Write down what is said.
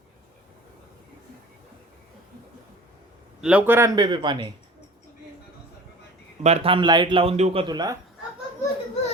लवकर आण बेबी पाणी. बर थांब, लाईट लावून देऊ का तुला?